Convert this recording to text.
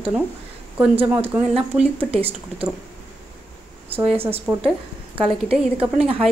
ஊற்றணும், கொஞ்சமாக ஊற்றிக்கோங்க, இல்லைனா புளிப்பு டேஸ்ட் கொடுத்துரும். சோயா சாஸ் போட்டு கலக்கிட்டு இதுக்கப்புறம் நீங்கள் ஹை